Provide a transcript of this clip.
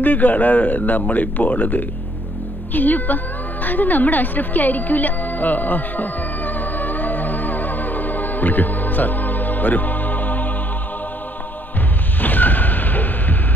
എന്ത് കാണാൻ നമ്മളീ പോണത്? ഇല്ലുപ്പ, അത് നമ്മുടെ അഷ്റഫ്ക്കായിരിക്കൂല. വിളിക്ക്. സാർ വരൂ.